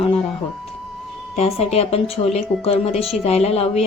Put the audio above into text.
बनवणार आहोत. त्यासाठी आपण छोले कुकरमध्ये शिजायला लावूया.